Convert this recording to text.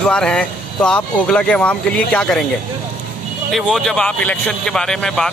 उम्मीदवार हैं तो आप ओखला के अवाम के लिए क्या करेंगे? नहीं, वो जब आप इलेक्शन के बारे में बात।